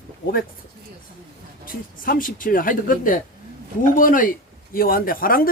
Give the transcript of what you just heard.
537년 하여튼 그때 두 번의 이어왔는데 화랑들.